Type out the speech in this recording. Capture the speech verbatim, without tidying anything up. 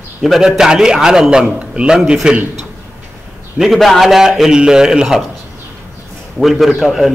يبقى ده التعليق على ال lung، ال lung filled. نيجي بقى على ال- ال heart.